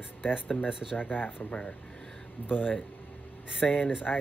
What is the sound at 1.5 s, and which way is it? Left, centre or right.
Speech, left.